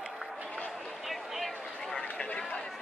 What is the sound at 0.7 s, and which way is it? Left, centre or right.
Run, centre.